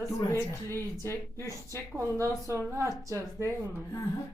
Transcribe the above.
Duracak. Bekleyecek, düşecek, ondan sonra açacağız değil mi? Hı hı.